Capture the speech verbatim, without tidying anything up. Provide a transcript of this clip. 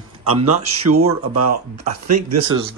I'm not sure about, I think this is